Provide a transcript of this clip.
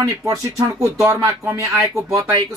प्रशिक्षणको दरमा कमी आएको बताएको।